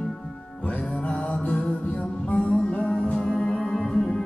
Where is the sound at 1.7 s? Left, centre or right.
Left.